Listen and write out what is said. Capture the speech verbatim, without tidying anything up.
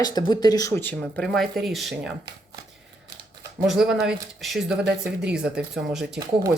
Бачите, будьте рішучими, приймайте рішення. Можливо, навіть щось доведеться відрізати в цьому житті, когось.